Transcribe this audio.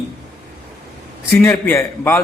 Senior PI Bal.